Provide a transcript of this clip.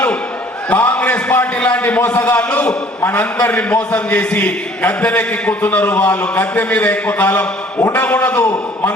Congress party లాంటి మోసగాళ్ళు మనందరినీ మోసం చేసి గద్దెనెక్కి కూర్చున్నారు. వాళ్ళు గద్దె మీద ఎక్కువ కాలం ఉండకూడదు. మన.